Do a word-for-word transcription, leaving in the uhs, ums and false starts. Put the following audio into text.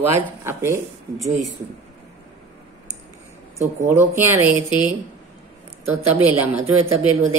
અવાજ આપણે જોઈશું. તો ઘોડો ક્યાં રહે છે? તો તબેલામાં. જો એ તબેલો.